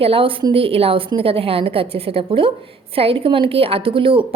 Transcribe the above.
ఎలా వస్తుంది? ఇలా వస్తుంది కదా హ్యాండ్ కట్ చేసేటప్పుడు. సైడ్కి మనకి అతుకులు.